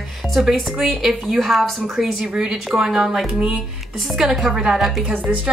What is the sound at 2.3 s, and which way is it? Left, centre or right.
Speech, centre.